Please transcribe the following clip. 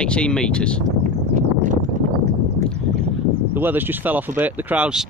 18 metres. The weather's just fell off a bit. The crowd's